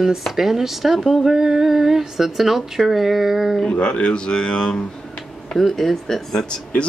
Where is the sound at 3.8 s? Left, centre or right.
Left.